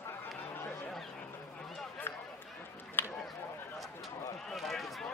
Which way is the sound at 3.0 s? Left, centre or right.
Left.